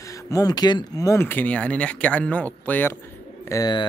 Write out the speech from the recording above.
ممكن يعني نحكي عنه الطير.